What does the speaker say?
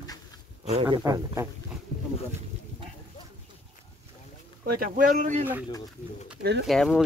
ඔය චප්පු යාළුවෝ ගිහිල්ලා. කෑම.